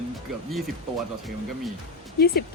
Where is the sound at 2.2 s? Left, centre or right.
Left.